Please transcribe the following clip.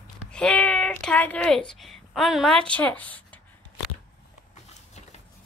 Here Tiger is on my chest.